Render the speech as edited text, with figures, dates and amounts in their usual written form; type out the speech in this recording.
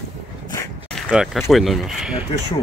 Так, какой номер? Я пишу.